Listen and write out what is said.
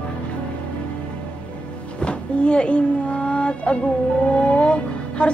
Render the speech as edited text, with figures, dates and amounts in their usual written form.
Iya ingat. Aduh, harus.